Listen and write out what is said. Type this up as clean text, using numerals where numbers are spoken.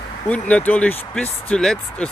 Und natürlich bis zuletzt.